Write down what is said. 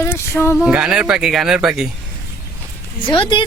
সময়। গানের পাখি, গানের পাখি। যদি।